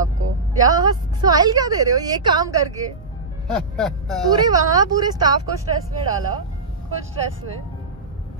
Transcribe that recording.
आपको? यहाँ स्माइल क्या दे रहे हो ये काम करके? पूरे वहां पूरे स्टाफ को स्ट्रेस में डाला, खुद स्ट्रेस में।